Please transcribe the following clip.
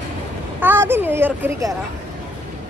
ആദ്യം ന്യൂയോർക്കിൽ കയറാം.